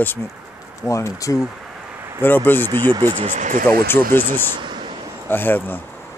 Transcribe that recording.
Investment, 1 and 2. Let our business be your business, because without your business, I have none.